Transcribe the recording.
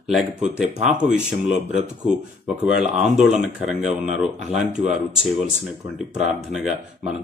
లేకపోతే పాప విషయంలో బ్రతుకు ఒకవేళ ఆందోళనకరంగా ఉన్నారో అలాంటి వారు చేయవలసినటువంటి ప్రార్థనగా మనం